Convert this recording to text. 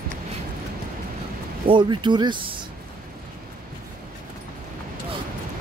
और भी टूरिस्ट।